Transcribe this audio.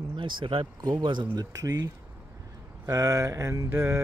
Nice ripe guavas on the tree, and